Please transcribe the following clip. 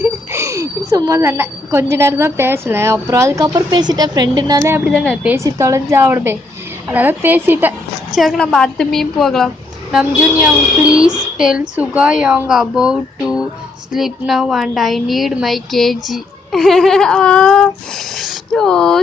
சும்மா சொன்னேன், கொஞ்ச நேரம் தான் பேசலை, அப்புறம் அதுக்கப்புறம் பேசிட்டேன். ஃப்ரெண்டுனாலே அப்படி தானே, பேசி தொலைஞ்சா ஆகணுமே, அதனால் பேசிட்டேன். சரி, நம்ம அடுத்த மீம் போகலாம். Namjoon Young, please tell Suga Young about to sleep now and I need my KG. Oh.